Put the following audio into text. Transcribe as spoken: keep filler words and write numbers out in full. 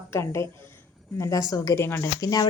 ഒക്കെ ഉണ്ട്. നല്ല സൗകര്യങ്ങളുണ്ട്. പിന്നെ.